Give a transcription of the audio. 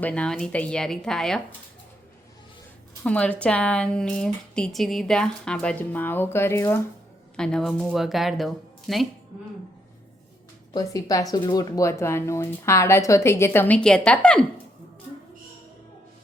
બનાવવાની તૈયારી થાય. મરચાંની ટીચી દીધા, આ બાજુ માવો કર્યો અને હવે હું વઘાર દઉં નહીં, પછી પાછું લોટ બોધવાનો. 6:30 થઈ જાય, તમે કહેતા હતા ને.